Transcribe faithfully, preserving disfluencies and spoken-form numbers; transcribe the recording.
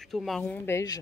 Plutôt marron, beige.